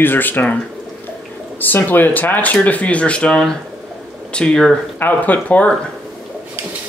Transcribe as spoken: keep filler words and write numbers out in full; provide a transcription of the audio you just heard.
Diffuser stone. Simply attach your diffuser stone to your output port.